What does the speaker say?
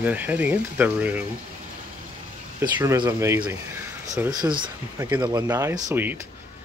And then heading into the room, this room is amazing. So this is, again, the Lanai Suite.